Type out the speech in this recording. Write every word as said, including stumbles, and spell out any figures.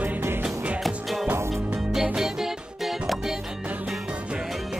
Dip, dip, dip, dip, dip.